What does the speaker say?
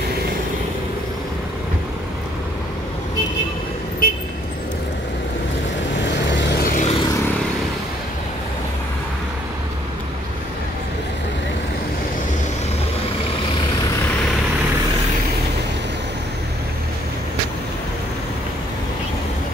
(no speech)